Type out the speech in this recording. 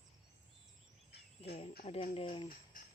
แดง เอาแดงแดง